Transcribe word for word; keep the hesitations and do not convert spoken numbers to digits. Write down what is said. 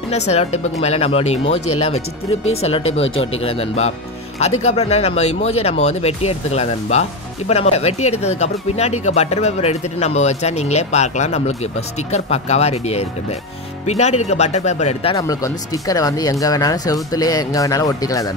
Sello டேப்புக்கு மேலே நம்மளோட emoji எல்லாம் வச்சு திருப்பி செலோ டேப்பை வச்சு ஒட்டிக்கிறேன் நண்பா. அதுக்கப்புறம் என்ன, நம்ம இமோஜியை நம்ம வந்து வெட்டி எடுத்துக்கலாம் நண்பா. இப்போ நம்ம வெட்டி எடுத்ததுக்கப்புறம் பின்னாடி இருக்க பட்டர் பேப்பர் எடுத்துகிட்டு நம்ம வச்சா நீங்களே பார்க்கலாம், நம்மளுக்கு இப்போ ஸ்டிக்கர் பக்காவாக ரெடி ஆயிருக்குது. பின்னாடி இருக்க பட்டர் பேப்பர் எடுத்தால் நம்மளுக்கு வந்து ஸ்டிக்கரை வந்து எங்கே வேணாலும் செவுத்துலேயே எங்கே வேணாலும் ஒட்டிக்கலாம்.